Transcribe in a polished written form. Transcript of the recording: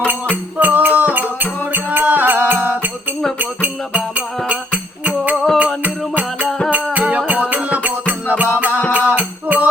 ఓ కొడుకా. పోతున్న పోతున్న బామా ఓ నిర్మల. పోతున్న పోతున్న బామా ఓ.